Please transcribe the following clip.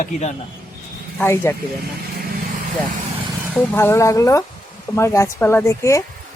কিরানা। থাই জাকিরানা। যাক, খুব ভালো লাগলো তোমার গাছপালা দেখে।